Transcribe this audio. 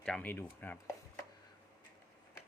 จำให้ดูนะครับ